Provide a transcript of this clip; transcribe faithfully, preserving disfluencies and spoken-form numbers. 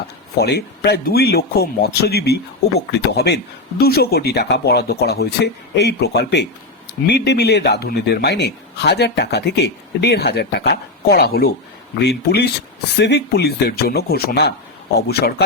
ফলে প্রায় দুই লক্ষ মৎস্যজীবী উপকৃত হবেন। দুশো কোটি টাকা বরাদ্দ করা হয়েছে এই প্রকল্পে। মিড ডে মিলের রাঁধুনিদের মাইনে হাজার টাকা থেকে দেড় হাজার টাকা করা হলো। Green police, civic পুলিশদের জন্য ঘোষণা। অবসরকাল।